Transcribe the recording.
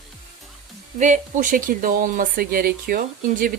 Ve bu şekilde olması gerekiyor. İnce bir